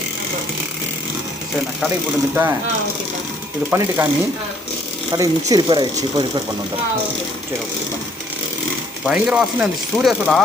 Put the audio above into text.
சரி, நான் கடைக்கு போட்டு வந்துட்டேன். ஆ, ஓகேப்பா. இது பண்ணிட்டு காமி. ஆ. கடை மிக்ஸி ரிப்பேர் ஆயிடுச்சு, இப்போ ரிப்பேர் பண்ண வந்துடுறேன். ஆ, ஓகே. சரி, ஓகே, பண்ணு. பயங்கர வாசனை அந்த சூர்யா சொல்ல.